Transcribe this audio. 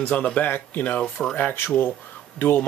On the back, you know, for actual dual.